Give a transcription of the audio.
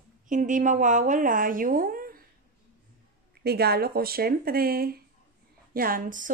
Hindi mawawala yung regalo ko, syempre. Yan. So,